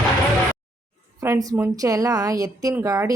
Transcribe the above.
Friends, ಮುಂಚೆ ಎಲ್ಲ ಎತ್ತಿನ ಗಾಡಿ.